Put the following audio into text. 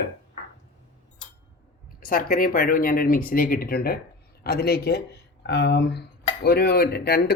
ശർക്കരയും പഴവും ഞാനൊരു മിക്സിയിലേക്ക് ഇട്ടിട്ടുണ്ട്. അതിലേക്ക് ഒരു 2